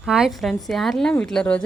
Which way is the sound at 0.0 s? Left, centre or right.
Centre.